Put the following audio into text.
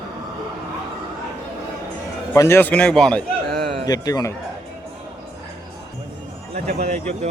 పని చేసుకునే బాగున్నాయి, గట్టిగా ఉన్నాయి. 1,15,000.